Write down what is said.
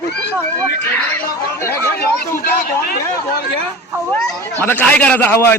आता काय करायचं हवा?